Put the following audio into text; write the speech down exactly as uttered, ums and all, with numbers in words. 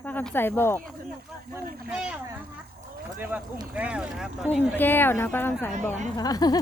ป้าคำใสบอก เขาเรียกว่ากุ้งแก้วนะครับตอนนี้ กุ้งแก้วนะป้าคำใสบอกนะคะ